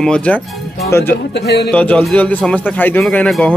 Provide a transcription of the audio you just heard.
ମଜା। ତ ଜଲ୍ଦି ଜଲ୍ଦି ସମସ୍ତେ ଖାଇଦିଅନ୍ତୁ, କାହିଁକିନା।